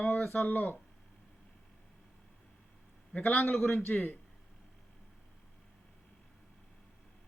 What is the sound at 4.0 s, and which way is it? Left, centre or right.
Speech, left.